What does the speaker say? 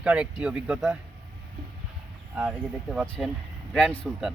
একটি অভিজ্ঞতা। আর এই যে দেখতে পাচ্ছেন গ্র্যান্ড সুলতান।